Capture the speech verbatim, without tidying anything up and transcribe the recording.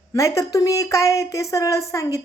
नाहीतर तुम्ही काय ते सरळच सांगितलं.